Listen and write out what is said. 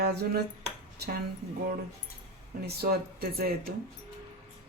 अजूनच छान गोड आणि स्वाद त्याचा येतो.